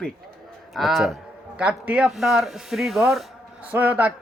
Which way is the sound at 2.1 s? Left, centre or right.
Centre.